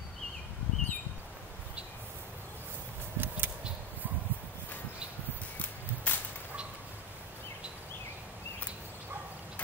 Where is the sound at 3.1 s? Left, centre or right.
Right.